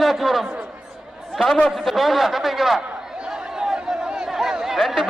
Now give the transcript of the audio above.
மீனாட்சிபுரம் காமாட்சி. தம்பி இங்க வா. ரெண்டு.